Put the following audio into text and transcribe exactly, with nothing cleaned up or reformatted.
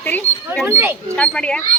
Start ಮಾಡಿಯಾ?